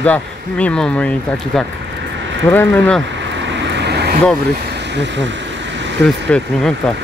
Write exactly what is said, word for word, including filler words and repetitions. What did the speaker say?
Da, mi imamo i tak i tak vremena. Dobrih, mislim, trideset pet minuta.